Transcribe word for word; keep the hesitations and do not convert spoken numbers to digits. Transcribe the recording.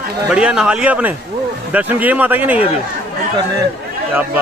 बढ़िया नहा लिया आपने, दर्शन किए माता की नहीं अभी? करने। क्या।